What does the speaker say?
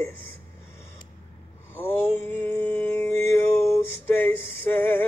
Homeostasis.